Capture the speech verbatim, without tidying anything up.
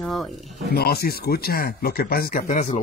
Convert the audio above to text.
No, oye. No, sí escucha. Lo que pasa es que apenas se lo